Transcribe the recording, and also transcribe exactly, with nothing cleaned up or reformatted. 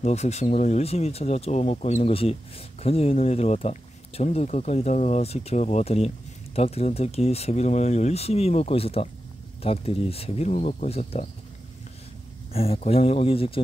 녹색 식물을 열심히 찾아 쪼먹고 있는 것이 그녀의 눈에 들어왔다. 좀 더 가까이 다가가 지켜보았더니 닭들은 특히 쇠비름을 열심히 먹고 있었다. 닭들이 쇠비름을 먹고 있었다. 에, 고향에 오기 직전.